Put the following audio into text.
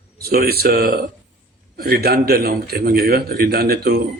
So it's a redundant, orang putih panggil ya. Redundant tu.